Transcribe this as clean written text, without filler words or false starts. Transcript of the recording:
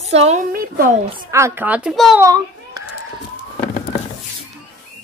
So meatballs. I got the ball.